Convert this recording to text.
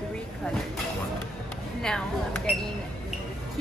Three colors. Now I'm getting.